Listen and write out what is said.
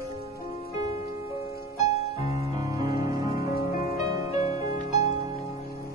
(no speech)